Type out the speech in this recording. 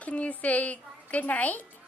Can you say good night?